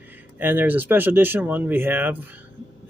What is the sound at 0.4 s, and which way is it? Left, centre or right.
Speech, centre.